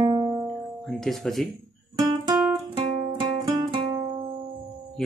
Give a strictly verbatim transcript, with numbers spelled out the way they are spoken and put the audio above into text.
अनि त्यसपछि।